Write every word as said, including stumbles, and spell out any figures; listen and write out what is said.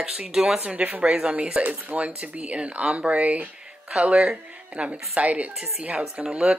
Actually doing some different braids on me. So it's going to be in an ombre color, and I'm excited to see how it's gonna look.